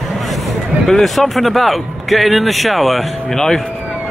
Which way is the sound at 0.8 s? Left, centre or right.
Centre.